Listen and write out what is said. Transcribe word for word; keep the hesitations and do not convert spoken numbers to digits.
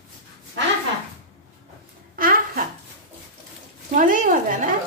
আহা আহা, মজাই মজা না?